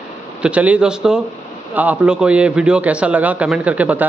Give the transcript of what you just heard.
तो चलिए दोस्तों, आप लोग को ये वीडियो कैसा लगा कमेंट करके बताएं।